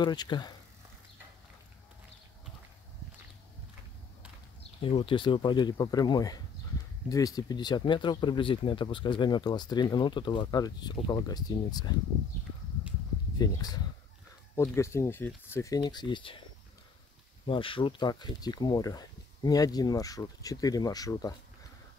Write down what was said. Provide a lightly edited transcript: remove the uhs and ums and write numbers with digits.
Пятерочка. И вот если вы пройдете по прямой 250 метров, приблизительно это пускай займет у вас 3 минуты, то вы окажетесь около гостиницы «Феникс». От гостиницы «Феникс» есть маршрут, как идти к морю. Не один маршрут, 4 маршрута.